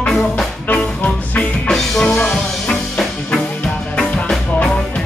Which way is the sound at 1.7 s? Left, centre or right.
Centre.